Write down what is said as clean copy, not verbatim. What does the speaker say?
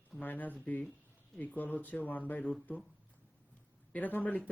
Minus B equal হচ্ছে 1 by root two. এটা তো আমরা লিখতে।